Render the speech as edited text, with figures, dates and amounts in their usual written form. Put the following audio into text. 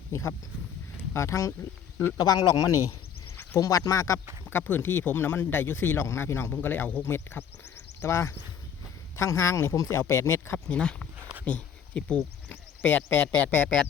นี่ครับ ทั้งระวังร่องมันนี่ ผมวัดมากับพื้นที่ผมนะมันได้อยู่4ร่องนะพี่น้องผมก็เลยเอา6 เมตรครับ แต่ว่า ทางห้างนี่ผมสิเอา8 เมตรครับนี่นะ นี่สิปลูก8 8 8 8 8